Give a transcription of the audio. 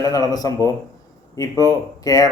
നടന്ന സംഭവം ഇപ്പോൾ.